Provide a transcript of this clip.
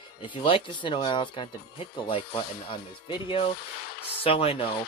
If you like this Inoalis content, hit the like button on this video so I know.